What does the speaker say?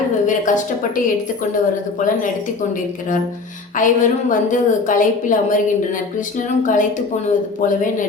இவரை கஷ்டப்பட்டு எடுத்துக்கொண்டு வர்றது போல நடித்து கொண்டிருக்கிறார். ஐவரும் வந்து களைப்பில் அமர்கின்றனர். கிருஷ்ணரும் களைத்து போனது போலவே.